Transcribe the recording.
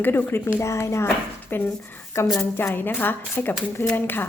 ก็ดูคลิปนี้ได้นะคะ เป็นกำลังใจนะคะให้กับเพื่อนๆค่ะ